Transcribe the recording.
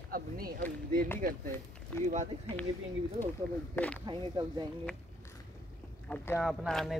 अब नहीं, अब देर नहीं करते, सीधी बात है, खाएंगे पियेंगे भी तो कब खाएंगे कब जाएंगे। अब क्या अपना आने।